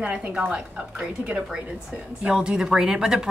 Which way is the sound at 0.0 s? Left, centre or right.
Right.